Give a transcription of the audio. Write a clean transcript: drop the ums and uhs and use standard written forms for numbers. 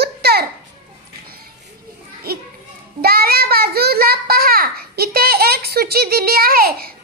उत्तर. डाव्या बाजूला पहा, इथे एक सूची दिली आहे.